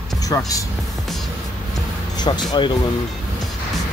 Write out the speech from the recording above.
Truck's idling.